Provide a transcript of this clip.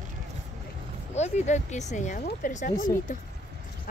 Olvidó que se llamó, pero está bonito.